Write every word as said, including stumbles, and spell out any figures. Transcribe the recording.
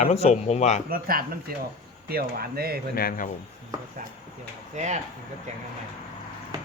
มันสมผมว่า รสชาติมันสิออกเปรี้ยวหวานเด้เพิ่น แมนครับผม รสชาติเปรี้ยวหวานแซ่บกินกับแกงหน่อไม้